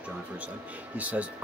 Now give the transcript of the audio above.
John 1st, he says,